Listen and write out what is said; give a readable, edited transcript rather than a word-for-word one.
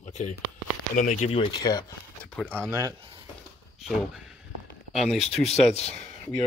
Okay, and then they give you a cap to put on that. So on these two sets, we